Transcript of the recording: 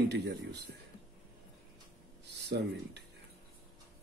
Integer you say, some integer.